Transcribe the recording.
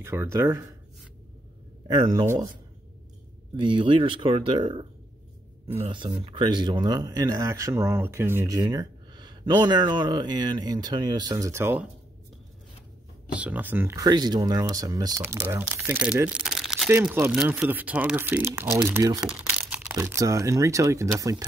Card there. Aaron Nola. The leader's card there. Nothing crazy doing though. In action, Ronald Acuna Jr. Nolan Arenado and Antonio Senzatela. So nothing crazy doing there unless I missed something, but I don't think I did. Stadium Club, known for the photography, always beautiful. But in retail, you can definitely